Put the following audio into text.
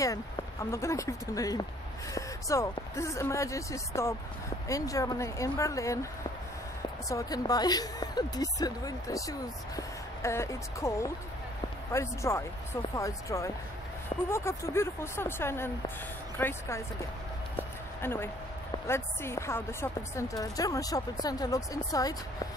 Again, I'm not gonna give the name. So this is emergency stop in Germany, in Berlin, so I can buy decent winter shoes. It's cold, but it's dry. So far it's dry. We woke up to beautiful sunshine and grey skies again. Anyway, let's see how the shopping center, German shopping center, looks inside.